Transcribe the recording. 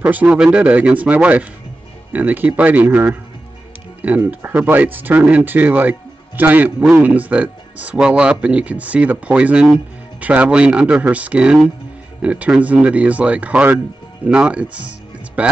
Personal vendetta against my wife, and they keep biting her, and her bites turn into like giant wounds that swell up, and you can see the poison traveling under her skin, and it turns into these like hard knot. It's bad.